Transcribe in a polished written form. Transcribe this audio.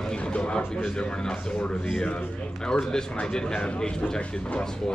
Need to go out because there weren't enough to order the. I ordered this one. I did have age protected +4.